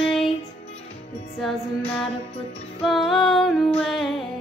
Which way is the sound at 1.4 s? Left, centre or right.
Centre.